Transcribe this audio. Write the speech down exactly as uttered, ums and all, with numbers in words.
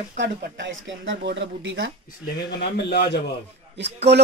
का दुपट्टा इसके अंदर बॉर्डर बूटी का। इस लहंगे का नाम है लाजवाब। इसको।